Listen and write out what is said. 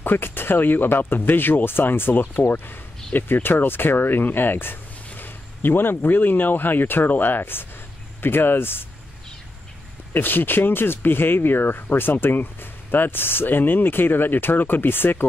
Quick tell you about the visual signs to look for if your turtle's carrying eggs. You want to really know how your turtle acts, because if she changes behavior or something, that's an indicator that your turtle could be sick.